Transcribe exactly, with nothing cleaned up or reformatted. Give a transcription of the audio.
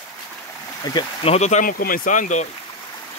Es que nosotros estamos comenzando.